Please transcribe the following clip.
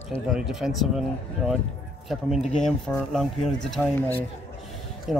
Played very defensive and kept them in the game for long periods of time.